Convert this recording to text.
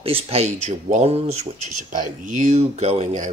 This Page of Wands, which is about you going out.